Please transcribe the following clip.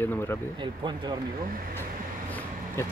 Yendo muy rápido. El puente de hormigón.